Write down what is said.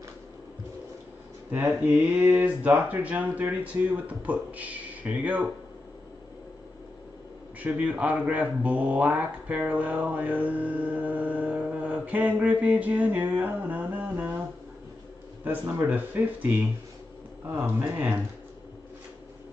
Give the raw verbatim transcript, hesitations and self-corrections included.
That is Doctor Jung thirty-two with the putsch. Here you go. Tribute autograph black parallel. Uh, Ken Griffey Junior Oh, no, no, no. That's number to fifty. Oh, man.